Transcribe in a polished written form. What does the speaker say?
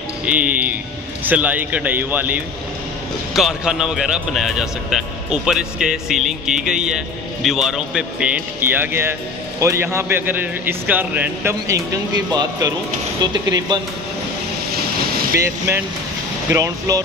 सिलाई कढ़ाई वाली कारखाना वगैरह बनाया जा सकता है। ऊपर इसके सीलिंग की गई है, दीवारों पे पेंट किया गया है। और यहाँ पे अगर इसका रेंटम इनकम की बात करूँ तो तकरीबन basement, ground floor.